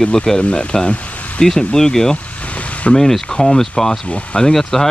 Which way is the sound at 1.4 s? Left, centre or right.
Centre.